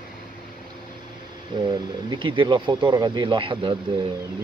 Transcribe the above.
اللي كيدير la photo غادي يلاحظ هاد.